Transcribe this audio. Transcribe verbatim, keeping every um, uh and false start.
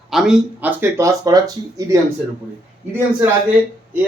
আমি আজকে ক্লাস করাচ্ছি ইডিয়ামসের উপরে। ইডিয়ামসের আগে।